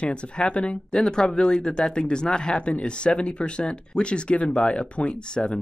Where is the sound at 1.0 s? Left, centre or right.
Centre.